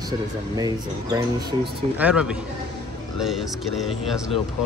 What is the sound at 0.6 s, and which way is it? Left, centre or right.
Speech, centre.